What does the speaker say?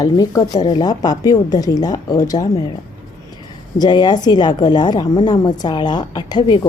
वाल्मिक तरला पापी उद्धरिला अजामेळ. जयासी लागला रामनाम चाळा आठवी.